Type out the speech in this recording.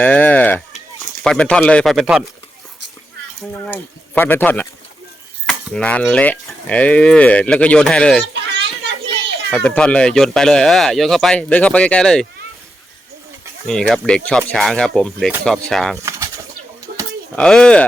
อ ฟันเป็นท่อนเลย ฟันเป็นท่อน ยังไง ฟันเป็นท่อนอ่ะ นั่นแหละ เออ แล้วก็โยนให้เลย ฟันเป็นท่อนเลย โยนไปเลย เออ โยนเข้าไป เดินเข้าไปใกล้ๆเลย นี่ครับ เด็กชอบช้างครับผม เด็กชอบช้าง เออ